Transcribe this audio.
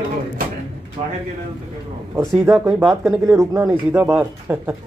बाहेर गेल्यानंतर काय प्रॉब्लेम? और सीधा कहीं बात करने के लिए रुकना नहीं, सीधा बाहर।